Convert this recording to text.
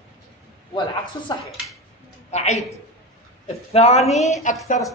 والعكس صحيح. أعيد، الثاني أكثر.